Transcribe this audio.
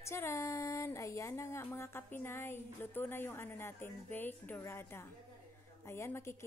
Charan! Ayan na nga mga kapinay. Luto na yung ano natin, baked dorada. Ayan, makikita.